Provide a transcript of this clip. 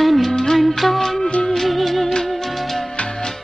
అంటోంది.